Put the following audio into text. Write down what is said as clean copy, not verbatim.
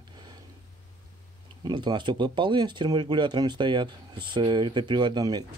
Ну, это у нас теплые полы с терморегуляторами стоят, с электроприводами.